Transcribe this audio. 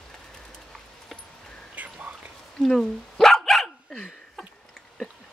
No.